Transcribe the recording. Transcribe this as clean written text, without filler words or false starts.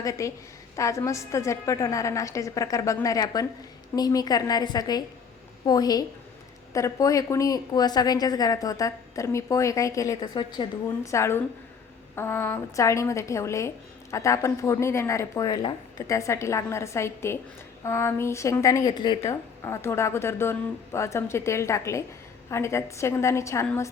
स्वागत आहे. तर आज मस्त झटपट होणारा नाश्त्याचे प्रकार बघणारे आपण नेहमी करणारे सगळे पोहे. तर पोहे कुणी सगळ्यांच्याच घरात होतात. तर मी पोहे काय केले तर स्वच्छ धुवून चाळून चाळणीमध्ये ठेवले. आता आपण फोडणी देणार आहे पोह्याला, तर त्यासाठी लागणारं साहित्य मी शेंगदाणे घेतले इथं. थोडं अगोदर 2 चमचे तेल टाकले आणि त्यात शेंगदाणे छान मस्त.